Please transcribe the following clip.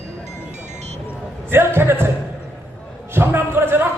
Jail খেটেছে, সংগ্রাম করেছে, রক্ত।